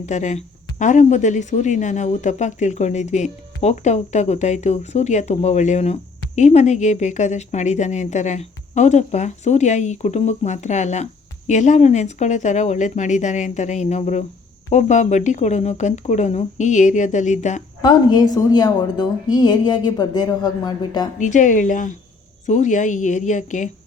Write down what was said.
ಅಂತಾರೆ. ಆರಂಭದಲ್ಲಿ ಸೂರ್ಯನ ನಾವು ತಪ್ಪಾಗಿ ತಿಳ್ಕೊಂಡಿದ್ವಿ. ಹೋಗ್ತಾ ಹೋಗ್ತಾ ಗೊತ್ತಾಯಿತು ಸೂರ್ಯ ತುಂಬ ಒಳ್ಳೆಯವನು, ಈ ಮನೆಗೆ ಬೇಕಾದಷ್ಟು ಮಾಡಿದ್ದಾನೆ ಅಂತಾರೆ. ಹೌದಪ್ಪ, ಸೂರ್ಯ ಈ ಕುಟುಂಬಕ್ಕೆ ಮಾತ್ರ ಅಲ್ಲ, ಎಲ್ಲರೂ ನೆನ್ಸ್ಕೊಳ್ಳೋ ಥರ ಒಳ್ಳೇದು ಮಾಡಿದ್ದಾರೆ ಅಂತಾರೆ ಇನ್ನೊಬ್ಬರು. ಒಬ್ಬ ಬಡ್ಡಿ ಕೊಡೋನು ಕಂತು ಕೊಡೋನು ಈ ಏರಿಯಾದಲ್ಲಿದ್ದ. ಅವನಿಗೆ ಸೂರ್ಯ ಹೊಡೆದು ಈ ಏರಿಯಾಗೆ ಬರ್ದೇ ಇರೋ ಹಾಗೆ ಮಾಡಿಬಿಟ್ಟ. ನಿಜ ಹೇಳ, ಸೂರ್ಯ ಈ ಏರಿಯಾಕ್ಕೆ.